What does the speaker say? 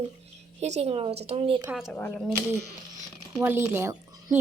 ที่จริงเราจะต้องรีดผ้าแต่ว่าเราไม่รีดเพราะว่ารีดแล้ว